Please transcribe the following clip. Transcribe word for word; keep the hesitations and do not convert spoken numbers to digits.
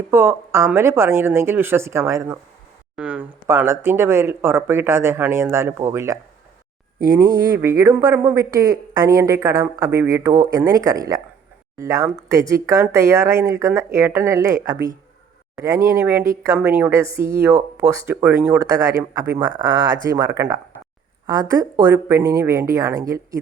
ഇപ്പോൾ അമല് പറഞ്ഞിരുന്നെങ്കിൽ വിശ്വസിക്കാമായിരുന്നു. പണത്തിന്റെ പേരിൽ ഉറപ്പ് കിട്ടാതെ ഹണി എന്തായാലും പോവില്ല. ഇനി ഈ വീടും പറമ്പും വിറ്റ് അനിയന്റെ കടം അഭി വീട്ടുവോ എന്നെനിക്കറിയില്ല. എല്ലാം ത്യജിക്കാൻ തയ്യാറായി നിൽക്കുന്ന ഏട്ടനല്ലേ അഭി. ഒരനിയന് വേണ്ടി കമ്പനിയുടെ C E O post ഒഴിഞ്ഞു കൊടുത്ത കാര്യം അഭി അജയ് മറക്കണ്ട. അത് ഒരു പെണ്ണിന് വേണ്ടിയാണെങ്കിൽ.